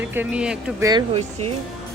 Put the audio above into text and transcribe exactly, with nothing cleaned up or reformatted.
নিয়ে একটু বের হয়েছি।